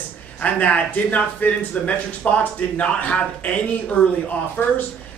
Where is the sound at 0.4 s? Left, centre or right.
Left.